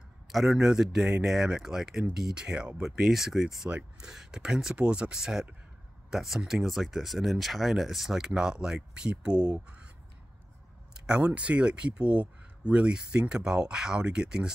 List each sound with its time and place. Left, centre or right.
0.3 s a man's voice: centre
4.7 s speech: centre
11.1 s speech: centre